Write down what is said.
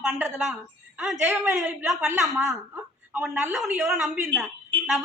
பண்றதெல்லாம்? ஜெயமணி இப்படிலாம் பண்ணலாமா? அவன் நல்லவனு எவ்வளோ நம்பியிருந்தேன் நான்.